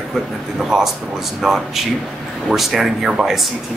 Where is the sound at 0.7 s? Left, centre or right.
Centre.